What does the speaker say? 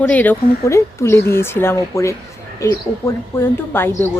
করে এরকম করে তুলে দিয়েছিলাম ওপরে, এই ওপর পর্যন্ত বাইবে।